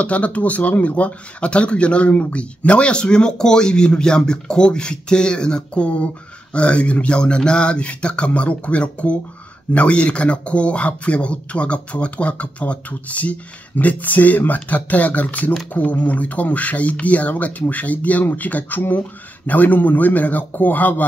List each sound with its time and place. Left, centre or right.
0.0 s speech: left